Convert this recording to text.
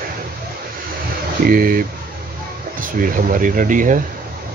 ये तस्वीर हमारी रेडी है।